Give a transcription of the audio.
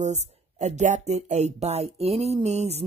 Adapted a by any means